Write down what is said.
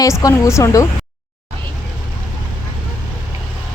వేసుకొని కూర్చుండు.